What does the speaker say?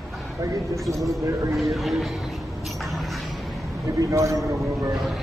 If I get just a little bit right here, maybe not even a wheelbarrow.